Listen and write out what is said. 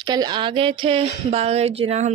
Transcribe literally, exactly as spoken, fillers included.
कल आ गए थे बाग जिना हम।